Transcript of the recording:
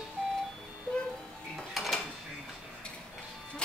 In two of the same style.